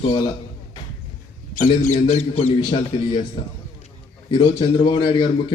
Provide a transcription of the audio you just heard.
కోవాలా అనేది మీ అందరికీ కొన్ని విషయాలు తెలియజేస్తా. ఈరోజు చంద్రబాబు నాయుడు గారు ముఖ్య